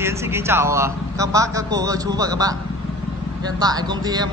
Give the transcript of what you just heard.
Tiến xin kính chào các bác, các cô, các chú và các bạn. Hiện tại công ty em.